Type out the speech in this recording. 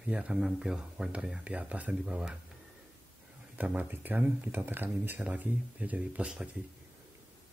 Dia akan nampil pointernya di atas dan di bawah. Kita matikan, kita tekan ini sekali lagi, dia jadi plus lagi.